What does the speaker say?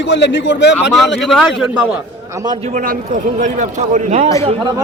করলে নি করবে। আমার জীবনে, শোন বাবা, আমার জীবনে আমি কসম গাড়ি ব্যবসা করি।